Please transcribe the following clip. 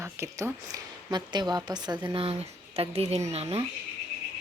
ಹಾಕಿತ್ತು. ಮತ್ತೆ ವಾಪಸ್ ಅದನ್ನು ತೆಗ್ದಿದ್ದೀನಿ ನಾನು.